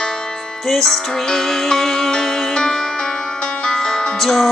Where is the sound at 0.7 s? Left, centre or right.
Centre.